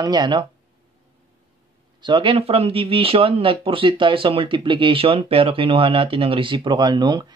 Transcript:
Niya, no? So again, from division, nag-proceed tayo sa multiplication, pero kinuha natin ang reciprocal nung